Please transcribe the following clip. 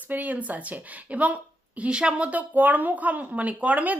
Experience আছে এবং হিসাব মতো মানে কর্মের।